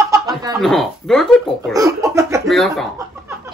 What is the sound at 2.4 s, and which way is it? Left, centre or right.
Speech, centre.